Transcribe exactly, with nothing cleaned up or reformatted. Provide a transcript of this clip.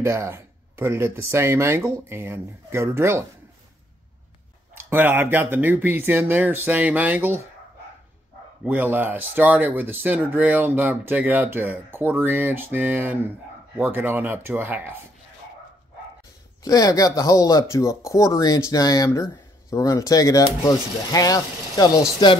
Uh, put it at the same angle and go to drilling. Well, I've got the new piece in there, same angle. We'll uh, start it with the center drill and I'll take it out to a quarter inch, then work it on up to a half. Okay, I've got the hole up to a quarter inch diameter. So we're gonna take it up closer to half. Got a little stubby.